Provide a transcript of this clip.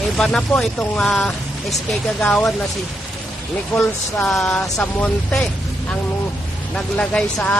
Iba na po itong SK Kagawad na si Nicole Samonte ang naglagay sa